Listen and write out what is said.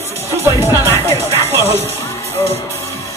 Superstar I can rap.